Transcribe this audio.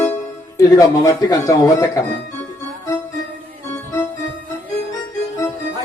ఇదిగో అమ్మ మట్టి కంచం ఊతకర్ర.